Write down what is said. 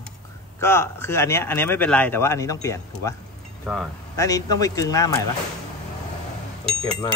ก็คืออันเนี้ยไม่เป็นไรแต่ว่าอันนี้ต้องเปลี่ยนถูกปะ ใช่ แล้วอันนี้ต้องไปกลึงหน้าใหม่ปะ ต้องเก็บหน้า